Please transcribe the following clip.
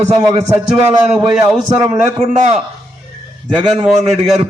కోసం ఒక సచివాలయానికి పోయే అవసరం లేకుండా జగన్మోహన్ రెడ్డి గారి.